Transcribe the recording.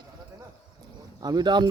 আমি এটা।